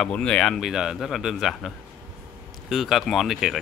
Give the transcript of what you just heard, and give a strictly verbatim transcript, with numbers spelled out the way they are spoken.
Bốn người ăn bây giờ rất là đơn giản thôi. Cứ các món thì kể cả.